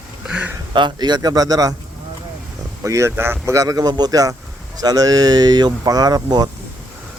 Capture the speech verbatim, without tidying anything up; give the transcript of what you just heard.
Ah, ingat ka, brother, ah. Mag-ingat ka. Mag-aral ka mabuti, ah. Sana eh, yung pangarap mo at.